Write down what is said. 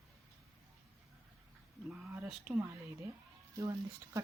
ಮಾರಷ್ಟು ಮಾಲೆ ಇದೆ. ಇವು ಒಂದಿಷ್ಟು.